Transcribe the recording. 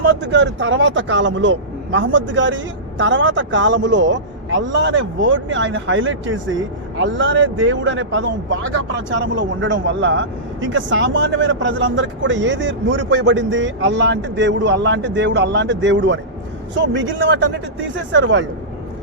మహమ్మద్ గారి తర్వాత కాలములో, మహమ్మద్ గారి తర్వాత కాలములో అల్లా అనే వర్డ్ని ఆయన హైలైట్ చేసి అల్లానే దేవుడు అనే పదం బాగా ప్రచారంలో ఉండడం వల్ల ఇంకా సామాన్యమైన ప్రజలందరికీ కూడా ఏది నూరిపోయబడింది? అల్లా అంటే దేవుడు, అల్లా అంటే దేవుడు, అల్లా అంటే దేవుడు అని. సో మిగిలిన వాటన్నిటి తీసేశారు వాళ్ళు.